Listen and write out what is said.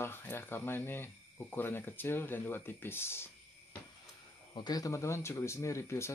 Ya, karena ini ukurannya kecil dan juga tipis. Oke teman-teman, cukup di sini review saya.